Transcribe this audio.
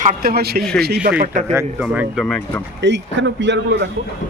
ছাড়তে হয় সেই ব্যাপারটাকে। একদম একদম একদম। এইখানে পিলারগুলো দেখো।